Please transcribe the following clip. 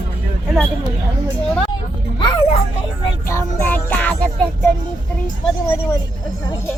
Hello guys, welcome back. ആകത്തെ 23. മതി മതി മതി.